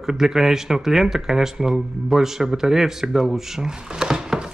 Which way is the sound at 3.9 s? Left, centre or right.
Centre.